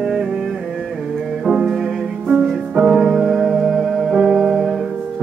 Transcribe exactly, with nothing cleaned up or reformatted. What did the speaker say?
His guest.